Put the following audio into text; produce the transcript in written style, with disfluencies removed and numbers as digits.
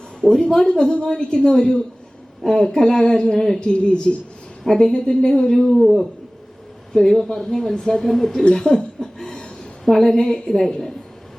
ഒരുപാട് ബഹുമാനിക്കുന്ന ഒരു കലാകാരനാണ് TVG. അദ്ദേഹത്തിന്റെ ഒരു പ്രതിഭ പറഞ്ഞ് മനസ്സിലാക്കാൻ പറ്റില്ല, വളരെ ഇതായിട്ടുള്ള.